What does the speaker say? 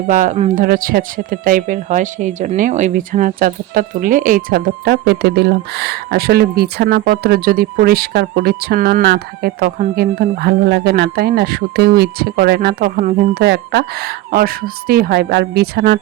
বা ধরো স্যাঁতসেঁতে টাইপের হয়, সেই জন্যে ওই বিছানার চাদরটা তুলে এই চাদরটা পেতে দিলাম। আসলে বিছানাপত্র যদি পরিষ্কার পরিচ্ছন্ন না থাকে তখন কিন্তু ভালো লাগে না, তাই না? শুতেও ইচ্ছে করে না, তখন কিন্তু একটা অস্বস্তি হয়। আর বিছানার